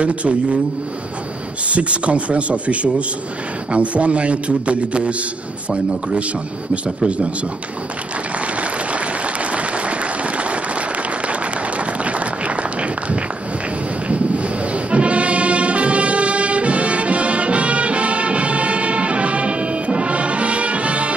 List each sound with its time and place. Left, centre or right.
0.0 s a man's voice: right
1.7 s a man's voice: right
8.5 s applause: right
11.8 s a sound: right
14.0 s brass instrument: right